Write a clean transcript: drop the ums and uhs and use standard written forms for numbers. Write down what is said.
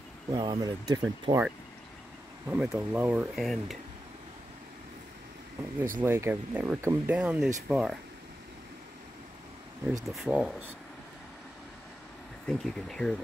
Well, I'm at a different part. I'm at the lower end of this lake. I've never come down this far. There's the falls. I think you can hear the